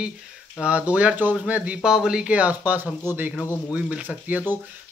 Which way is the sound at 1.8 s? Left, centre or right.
Centre.